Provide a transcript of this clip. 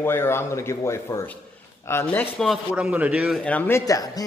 Away, or I'm going to give away first. Next month, what I'm going to do, and I meant that,